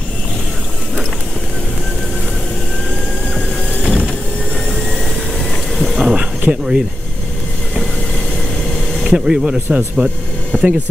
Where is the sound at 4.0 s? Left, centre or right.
Left.